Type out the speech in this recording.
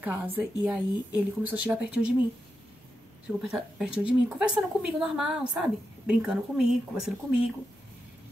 Casa, e aí ele começou a chegar pertinho de mim. Chegou pertinho de mim, conversando comigo normal, sabe? Brincando comigo, conversando comigo.